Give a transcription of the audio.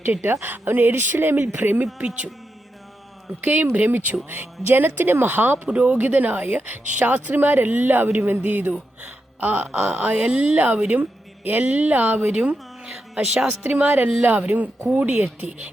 ഇട്ടിട്ട് അവൻ യെരൂശലേമിൽ ഭ്രമിപ്പിച്ചു, ഒക്കെയും ഭ്രമിച്ചു. ജനത്തിന് മഹാപുരോഹിതനായ ശാസ്ത്രിമാരെല്ലാവരും എന്ത് ചെയ്തു? എല്ലാവരും ശാസ്ത്രിമാരെല്ലാവരും കൂടിയെത്തി.